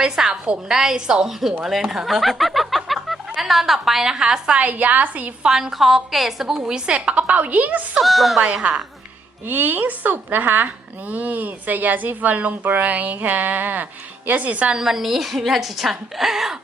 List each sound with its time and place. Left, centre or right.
0.0 s a woman's voice: centre; by 5.3 s right
5.4 s a woman's voice: centre
7.9 s a woman's voice: centre
9.5 s a woman's voice: right
14.7 s a woman's voice: centre